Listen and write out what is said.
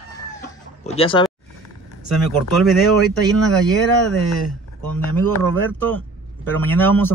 Pues ya saben. Se me cortó el video ahorita ahí en la gallera con mi amigo Roberto. Pero mañana vamos a